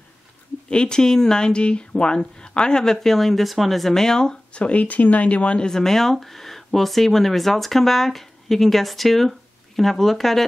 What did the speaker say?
1891. I have a feeling this one is a male, so 1891 is a male. We'll see when the results come back. You can guess too. You can have a look at it.